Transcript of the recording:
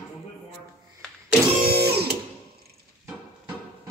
A little bit more.